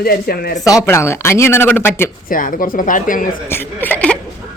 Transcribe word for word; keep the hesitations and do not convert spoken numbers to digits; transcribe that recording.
വിചാരിച്ചാണ് നേരത്തെ. സോപ്പിടാവ് അനിയണ്ണനെ കൊണ്ട് പറ്റും. ശ്ശെ, അത് കുറച്ചുകൂടെ താഴ്ത്തി അങ്ങ്.